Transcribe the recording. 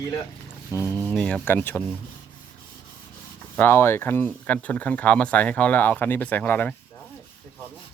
แล้ว นี่ครับกันชน เราเอาไอ้คันกันชนคันขาวมาใส่ให้เขาแล้วเอาคันนี้ไปใส่ของเราได้ไหม ได้ไปถอดมา